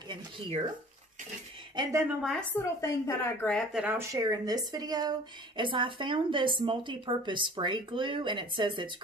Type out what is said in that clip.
In here. And then the last little thing that I grabbed that I'll share in this video is I found this multi-purpose spray glue, and it says it's